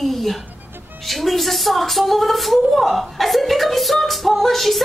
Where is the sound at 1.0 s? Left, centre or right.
Centre.